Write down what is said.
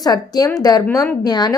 సత్యం, ధర్మం, జ్ఞానం.